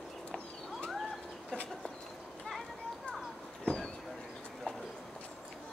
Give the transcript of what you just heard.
Is that Emmerdale Farm? Yeah, it's very.